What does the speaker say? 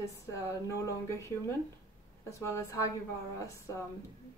His No Longer Human, as well as Hagiwara's.